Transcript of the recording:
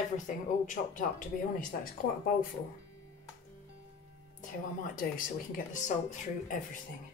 Everything all chopped up, to be honest, that's quite a bowlful. So what I might do so we can get the salt through everything.